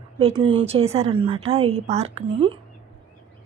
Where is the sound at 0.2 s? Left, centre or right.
Right.